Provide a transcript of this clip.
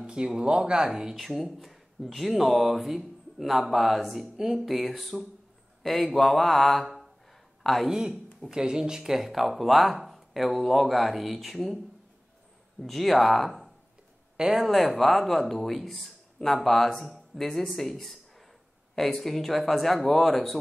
Que o logaritmo de 9 na base 1 terço é igual a A. Aí, o que a gente quer calcular é o logaritmo de A elevado a 2 na base 16. É isso que a gente vai fazer agora. Eu sou